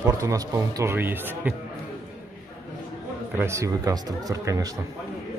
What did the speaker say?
Порт у нас, по-моему, тоже есть. Красивый конструктор, конечно.